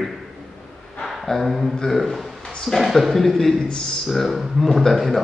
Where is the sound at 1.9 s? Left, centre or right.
Centre.